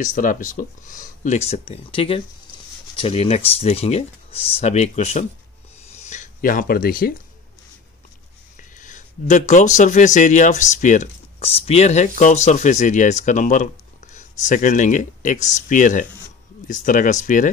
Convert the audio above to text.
इस तरह आप इसको लिख सकते हैं, ठीक है। चलिए नेक्स्ट देखेंगे सब एक क्वेश्चन। यहाँ पर देखिए, the curve surface area of sphere, sphere है curve surface area, इसका नंबर सेकंड लेंगे। एक स्फीयर है, इस तरह का स्फीयर है।